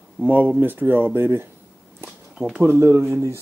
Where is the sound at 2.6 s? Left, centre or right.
Right.